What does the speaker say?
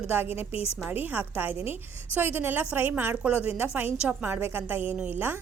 ದೊಡ್ಡದಾಗಿಯೇ piece ಮಾಡಿ ಹಾಕ್ತಾ ಇದ್ದೀನಿ. ಸೊ ಇದನ್ನೆಲ್ಲ ಫ್ರೈ ಮಾಡ್ಕೊಳ್ಳೋದ್ರಿಂದ ಫೈನ್ ಚಾಪ್ ಮಾಡಬೇಕಂತ ಏನೂ ಇಲ್ಲ.